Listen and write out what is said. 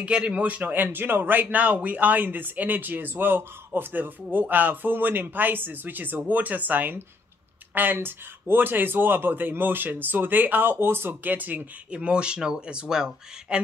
Get emotional. And you know, right now we are in this energy as well of the full moon in Pisces, which is a water sign. And water is all about the emotions. So they are also getting emotional as well. And